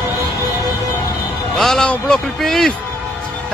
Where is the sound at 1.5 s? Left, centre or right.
Centre.